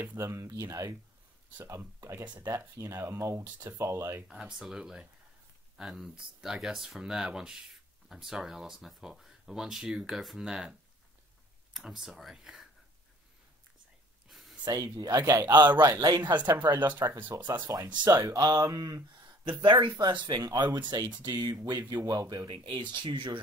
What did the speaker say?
Them, you know, so, I guess a depth, you know, a mold to follow. Absolutely. And I guess from there, once I'm sorry, I lost my thought. But once you go from there, I'm sorry. Save you. Okay, right. Lane has temporarily lost track of his thoughts. That's fine. So, the very first thing I would say to do with your world building is choose your